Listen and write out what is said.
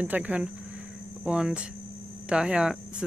Können. Und daher